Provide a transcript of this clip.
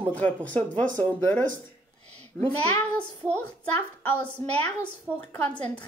3% Wasser und der Rest Luft. Meeresfruchtsaft aus Meeresfruchtkonzentrat.